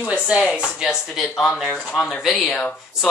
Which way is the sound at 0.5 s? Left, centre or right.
Left.